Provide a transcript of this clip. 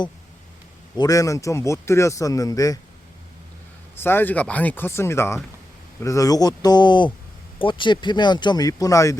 올해는 좀 못 드렸었는데 사이즈가 많이 컸습니다. 그래서 요것도 꽃이 피면 좀 이쁜 아이들.